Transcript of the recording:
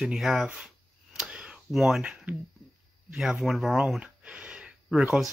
Then you have one of our own. Very close.